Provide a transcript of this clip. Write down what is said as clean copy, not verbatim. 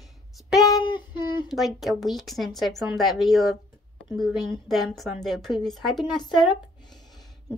It's been like a week since I filmed that video of moving them from their previous Hibernest setup.